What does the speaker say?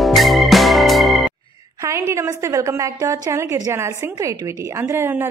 Hi అండి, నమస్తే. Welcome back to our channel Girija Narsing creativity. అందరూ ఎలా ఉన్నారు?